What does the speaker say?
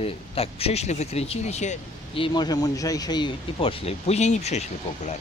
Tak, przyszli, wykręcili się i może mądrzejsze i poszli. Później nie przyszli po okulary.